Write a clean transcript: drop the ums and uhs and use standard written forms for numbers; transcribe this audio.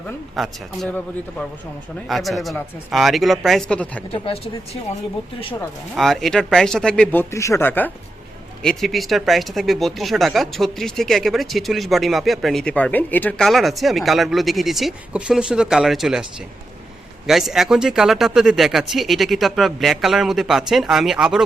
আচ্ছা। আমরা এভাবে দিতে পারবো, সমস্যা নেই, অ্যাভেলেবেল আছে। আর এগুলোর প্রাইস কত থাকবে? এটা প্রাইসটা দিচ্ছি অনলি 3200 টাকা। হ্যাঁ? আর এটার প্রাইসটা থাকবে 3200 টাকা। এই থ্রি পিসটার প্রাইসটা থাকবে 3200 টাকা। 36 থেকে একেবারে 46 বডি মাপে আপনারা নিতে পারবেন। এটার কালার আছে, আমি কালারগুলো দেখিয়ে দিচ্ছি, খুব সুন্দর সুন্দর কালারে চলে আসছে। গাইস, এখন যে কালারটা আপনাদের দেখাচ্ছি এটা কিন্তু আপনারা ব্ল্যাক কালারের মধ্যে পাচ্ছেন। আমি আবারও